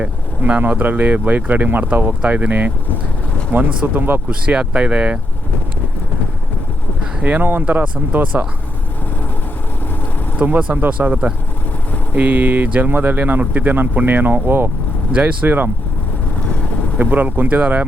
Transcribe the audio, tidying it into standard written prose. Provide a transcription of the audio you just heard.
ನಾನು ಅದರಲ್ಲಿ bike riding ಮಾಡ್ತಾ ಹೋಗ್ತಾ ಇದ್ದೀನಿ. ಮನಸ್ಸು ತುಂಬ ಖುಷಿ ಆಗ್ತಾಯಿದೆ. ಏನೋ ಒಂಥರ ಸಂತೋಷ, ತುಂಬ ಸಂತೋಷ ಆಗುತ್ತೆ. ಈ ಜನ್ಮದಲ್ಲಿ ನಾನು ಹುಟ್ಟಿದ್ದೆ ನನ್ನ ಪುಣ್ಯ ಏನೋ. ಓ ಜೈ ಶ್ರೀರಾಮ್. ಇಬ್ಬರು ಅಲ್ಲಿ ಕುಂತಿದ್ದಾರೆ.